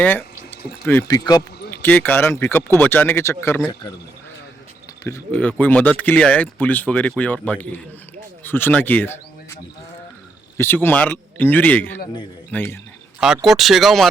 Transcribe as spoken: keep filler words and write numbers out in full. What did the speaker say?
Pickup के कारण, pickup को बचाने के चक्कर में। चक्कर में। फिर अ, कोई मदद के लिए आया है पुलिस वगैरह कोई और बाकी सूचना की है? किसी को मार इंजुरी है क्या? नहीं नहीं। नहीं है, नहीं। आकोट शेगाव।